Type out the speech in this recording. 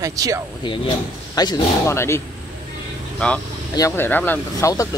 2 triệu thì anh em hãy sử dụng cái con này đi. Đó, anh em có thể ráp làm 6 tấc được.